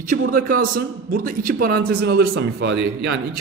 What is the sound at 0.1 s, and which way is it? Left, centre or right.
A man's voice, right.